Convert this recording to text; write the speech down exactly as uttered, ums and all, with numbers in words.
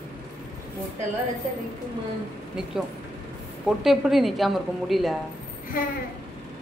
பொட்டெல்லாம் வச்சா நிற்குமா? நிற்கும். பொட்டு எப்படி நிற்காம இருக்கும்? முடியல.